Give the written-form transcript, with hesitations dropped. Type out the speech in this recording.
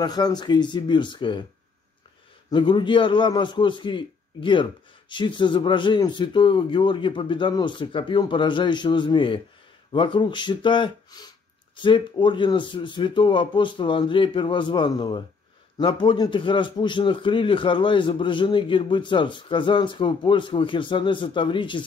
Астраханская и Сибирская. На груди орла московский герб, щит с изображением святого Георгия Победоносца, копьем поражающего змея. Вокруг щита цепь ордена святого апостола Андрея Первозванного. На поднятых и распущенных крыльях орла изображены гербы царств Казанского, Польского, Херсонеса Таврического.